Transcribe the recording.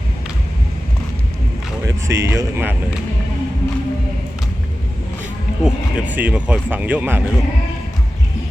โอ้ FC เยอะมากเลย อู้ FC มาคอยฟังเยอะมากเลยลูก